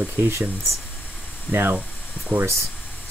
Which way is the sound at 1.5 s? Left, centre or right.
Right.